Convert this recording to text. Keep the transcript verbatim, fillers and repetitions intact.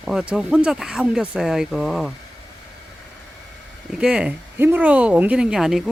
어, 저 혼자 다 옮겼어요, 이거. 이게 힘으로 옮기는 게 아니고.